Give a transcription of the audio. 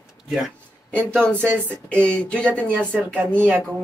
Ya. Entonces, yo ya tenía cercanía con